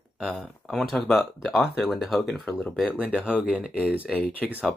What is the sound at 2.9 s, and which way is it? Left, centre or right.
Speech, right.